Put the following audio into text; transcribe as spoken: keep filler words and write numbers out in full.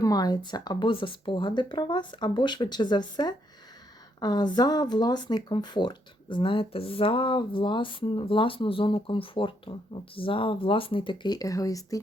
Тримається або за спогади про вас, або, швидше за все, за власний комфорт, знаєте, за власну, власну зону комфорту, от за власний такий егоїстичний.